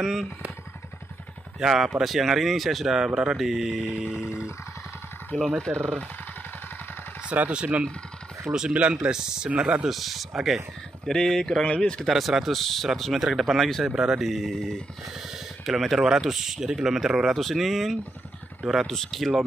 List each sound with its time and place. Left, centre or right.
0.0 s speech: centre
1.6 s speech: centre
5.3 s speech: centre
5.7 s speech: right
7.2 s speech: right
8.5 s speech: centre
9.8 s speech: centre
11.1 s speech: centre
11.6 s speech: left
12.1 s speech: centre
13.9 s speech: centre
15.3 s speech: centre